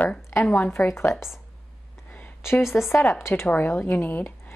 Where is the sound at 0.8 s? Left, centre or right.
Centre.